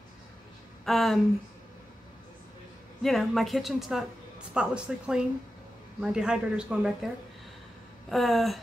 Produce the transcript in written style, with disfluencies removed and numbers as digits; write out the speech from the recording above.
You know, my kitchen's not spotlessly clean. My dehydrator's going back there.